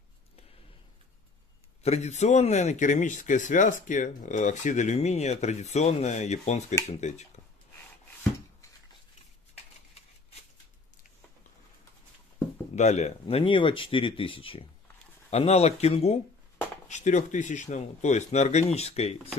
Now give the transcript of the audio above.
Традиционная на керамической связке оксид алюминия, традиционная японская синтетика. Далее, Нанива 4000. Аналог Кингу 4000, то есть на органической